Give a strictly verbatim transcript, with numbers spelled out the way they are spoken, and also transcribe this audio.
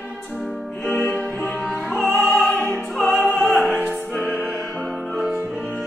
Ich bin heiter rechts.